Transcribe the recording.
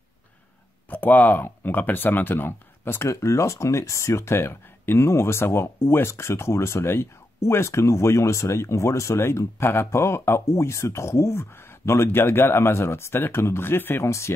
Pourquoi on rappelle ça maintenant? Parce que lorsqu'on est sur Terre, et nous on veut savoir où est-ce que se trouve le soleil, où est-ce que nous voyons le soleil? On voit le soleil donc par rapport à où il se trouve dans le Galgal Amazalot. C'est-à-dire que notre référentiel